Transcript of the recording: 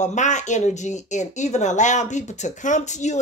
My energy and even allowing people to come to you.